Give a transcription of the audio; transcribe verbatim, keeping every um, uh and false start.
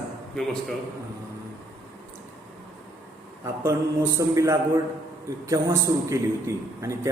नमस्कार. आपण मोसंबी लागवड केव्हा सुरू केली होती आणि त्या